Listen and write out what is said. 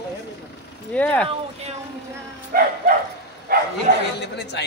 Yeah.